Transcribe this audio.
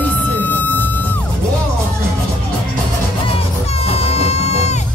Walk.